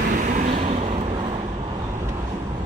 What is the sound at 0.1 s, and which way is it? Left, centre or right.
Vehicle, right.